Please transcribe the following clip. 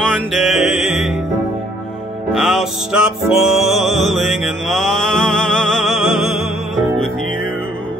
One day I'll stop falling in love with you.